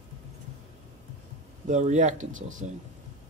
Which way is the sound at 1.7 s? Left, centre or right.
Right.